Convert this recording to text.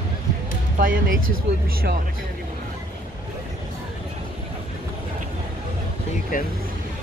Violators will be shot. Here comes.